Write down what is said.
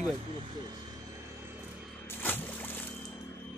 পুরো ফ্রেশ।